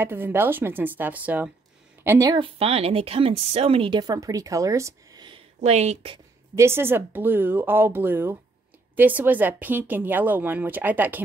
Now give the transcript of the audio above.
Type of embellishments and stuff. So, and they're fun, and they come in so many different pretty colors. Like, this is a blue, all blue. This was a pink and yellow one, which I thought came